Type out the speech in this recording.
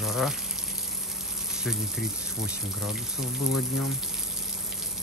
Жара. Сегодня 38 градусов было днем.